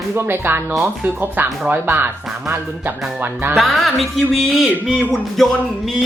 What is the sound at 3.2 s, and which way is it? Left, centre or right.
Speech, right.